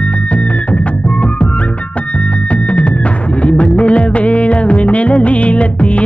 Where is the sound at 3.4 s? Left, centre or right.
Left.